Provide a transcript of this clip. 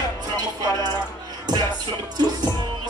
From my father. That's some too small.